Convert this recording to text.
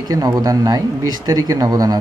নগদান নাই, 20 তারিখে নগদান।